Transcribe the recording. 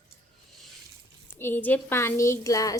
এই যে পানি, গ্লাস।